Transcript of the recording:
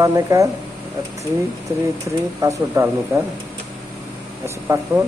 आने का 333 पासवर्ड डालने का, ऐसे पासवर्ड।